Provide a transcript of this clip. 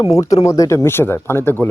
মুহূর্তের মধ্যে এটা মিশে যায়, পানিতে গলে।